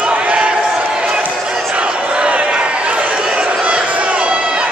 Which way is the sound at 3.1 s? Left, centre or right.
Right.